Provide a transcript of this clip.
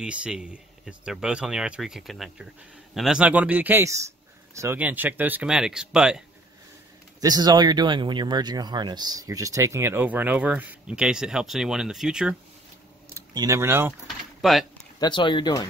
They're both on the R3 connector. And that's not going to be the case. So again, check those schematics. But this is all you're doing when you're merging a harness. You're just taking it over and over in case it helps anyone in the future. You never know. But that's all you're doing.